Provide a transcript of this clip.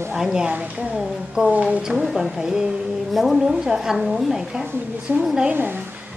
Ở nhà này các cô chú còn phải nấu nướng cho ăn uống này khác, xuống đấy là.